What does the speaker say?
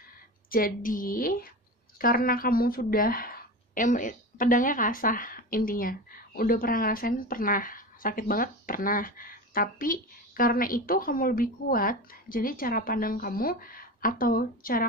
Jadi karena kamu sudah pedangnya keasah intinya, udah pernah ngerasain, pernah sakit banget, pernah, tapi karena itu kamu lebih kuat, jadi cara pandang kamu atau cara